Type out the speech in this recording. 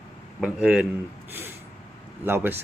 บังเอิญ เราไป